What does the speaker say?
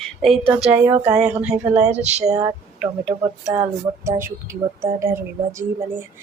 এই তো যাই হোক, আঁই এহন হাই ফেলাইর শাক, টমেটো ভর্তা, আলু ভর্তা, শুটকি ভর্তা, ঢেঁড়স ভাজি, মানে।